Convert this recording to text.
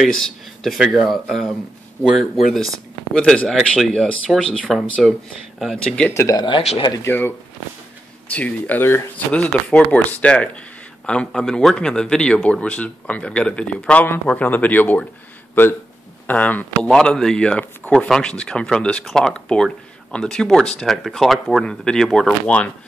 To figure out where this actually sources from. So to get to that, I actually had to go to the other. So this is the 4-board stack. I've been working on the video board, which is I've got a video problem working on the video board, but a lot of the core functions come from this clock board. On the 2-board stack, the clock board and the video board are one.